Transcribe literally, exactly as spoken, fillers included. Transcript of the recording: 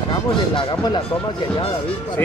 Hagamos, hagamos la toma hacia allá, David. Para...